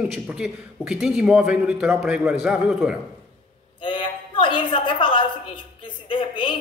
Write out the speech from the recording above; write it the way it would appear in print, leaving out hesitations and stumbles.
Porque o que tem de imóvel aí no litoral para regularizar, viu, doutora? Não, e eles até falaram o seguinte, porque se de repente.